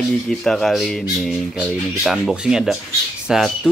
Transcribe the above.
Kita kali ini kita unboxing ada 1,